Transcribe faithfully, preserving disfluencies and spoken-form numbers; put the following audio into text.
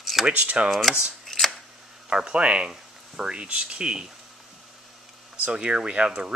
which tones are playing for each key. So here we have the